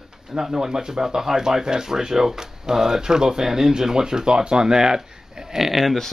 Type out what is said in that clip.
Not knowing much about the high bypass ratio turbofan engine, what's your thoughts on that and the